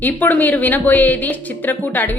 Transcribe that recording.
ఇప్పుడు మీరు వినబోయేది చిత్రకూట అడవి.